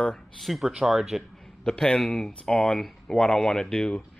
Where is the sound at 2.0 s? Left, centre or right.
Centre.